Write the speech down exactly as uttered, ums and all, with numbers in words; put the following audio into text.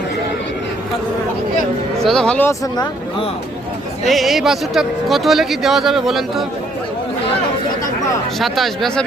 চাচা ভালো আছেন না? এই এই বাছুরটা কত হলে কি দেওয়া যাবে বলেন তো? সাতাশ। বেচা।